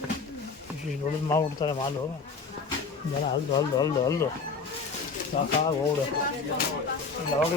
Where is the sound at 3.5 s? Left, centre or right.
Centre.